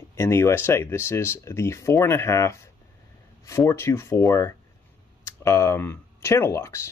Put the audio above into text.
in the USA. This is the 4.5 424 Channellocks.